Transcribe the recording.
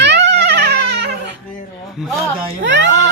Madadayo.